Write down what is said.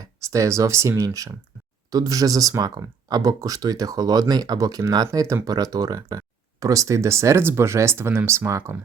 стає зовсім іншим. Тут вже за смаком, або куштуйте холодний, або кімнатної температури. Простий десерт з божественним смаком.